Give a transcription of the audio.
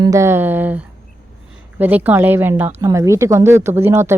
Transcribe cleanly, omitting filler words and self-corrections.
எந்த விதைக்கும் அலைய வேண்டாம். நம்ம வீட்டுக்கு வந்து புதினா.